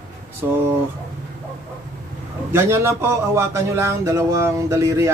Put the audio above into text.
So, ganyan lang po, hawakan nyo lang, dalawang daliri.